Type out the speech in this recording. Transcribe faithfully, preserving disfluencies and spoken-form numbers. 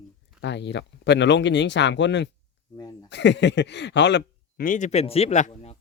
ได้อีดอกเพิ่นเอาลงกินหญิงสามคนหนึง แม่นนะ เฮาละมีจะเป็นสิบละ บ่นัก.